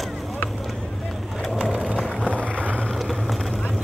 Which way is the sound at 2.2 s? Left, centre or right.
Left.